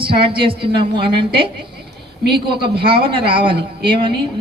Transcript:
Start చేస్తున్నాము అని అంటే మీకు ఒక భావన రావాలి. ఏమని?